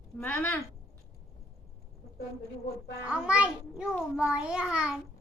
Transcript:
มา มา ต้นก็อยู่บนป่า เอาไม่อยู่บ่อยหัน